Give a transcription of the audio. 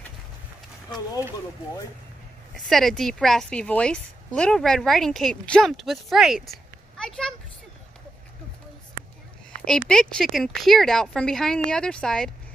Hello, little boy, said a deep, raspy voice. Little Red Riding Cape jumped with fright. I jumped super quick before you said that. A big chicken peered out from behind the other side.